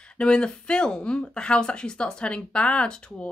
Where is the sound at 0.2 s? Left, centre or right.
Centre.